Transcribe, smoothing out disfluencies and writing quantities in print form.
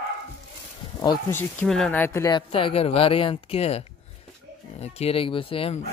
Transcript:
62 million aytilyapti. Agar variantga kerak bo'lsa ham.